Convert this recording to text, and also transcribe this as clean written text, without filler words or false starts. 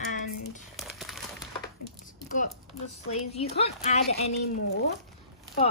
And it's got the sleeves. You can't add any more, but